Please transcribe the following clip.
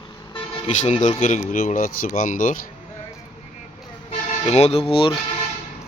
কি সুন্দর করে ঘুরে বেড়াচ্ছে বান্দর। তো মধুপুর।